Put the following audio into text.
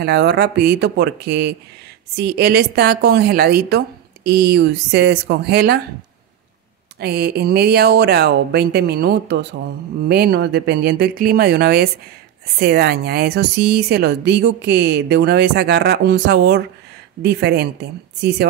Congelador rapidito, porque si él está congeladito y se descongela en media hora o 20 minutos o menos, dependiendo del clima, de una vez se daña. Eso sí, se los digo que de una vez agarra un sabor diferente. Si se